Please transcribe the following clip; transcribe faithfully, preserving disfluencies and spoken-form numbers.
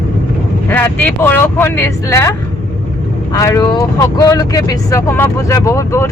ৰাতি বৰষুণ দিছিলে। আৰু সকলোকে বিশ্বকৰ্মা পূজাৰ বহুত বহুত।